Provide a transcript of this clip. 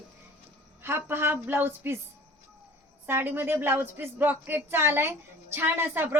हा पहा blouse piece. साडीमध्ये ब्लाऊज पीस ब्रॉकेटचा आलाय, छान असा.